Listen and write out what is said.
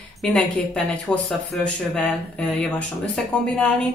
Mindenképpen egy hosszabb fölsővel javaslom összekombinálni.